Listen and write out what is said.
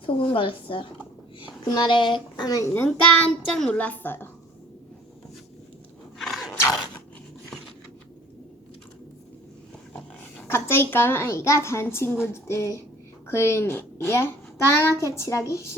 소근거렸어요. 그 말에 까망이는 깜짝 놀랐어요. 갑자기 까망이가 다른 친구들 그림 위에 까맣게 칠하기.